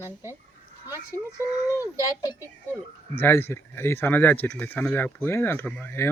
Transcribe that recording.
అంటే మా చిన్న చిన్న జాతి చెట్టు పూలు. జాజి చెట్లు, అవి సన్నజాజి చెట్లు, సన్నజాజి పువ్వు ఏదంటారు బా.